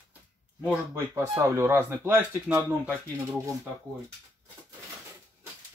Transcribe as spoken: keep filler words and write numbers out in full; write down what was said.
Может быть, поставлю разный пластик на одном такие, на другом такой.